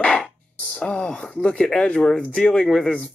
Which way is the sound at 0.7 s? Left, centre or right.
Centre.